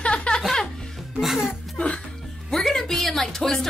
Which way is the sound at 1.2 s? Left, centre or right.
Centre.